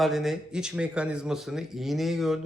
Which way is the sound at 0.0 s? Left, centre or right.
Centre.